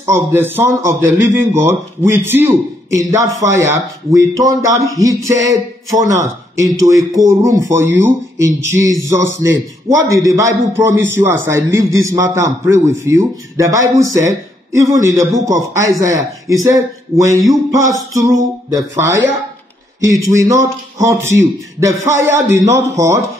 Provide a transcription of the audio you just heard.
Of the Son of the living God with you in that fire will turn that heated furnace into a cold room for you in Jesus' name. What did the Bible promise you as I leave this matter and pray with you? The Bible said, even in the book of Isaiah, it said, when you pass through the fire, it will not hurt you. The fire did not hurt.